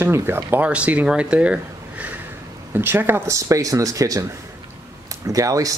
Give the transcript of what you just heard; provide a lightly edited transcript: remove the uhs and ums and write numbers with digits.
You've got bar seating right there. And check out the space in this kitchen. Galley.